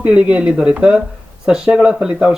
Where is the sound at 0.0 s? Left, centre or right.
Centre.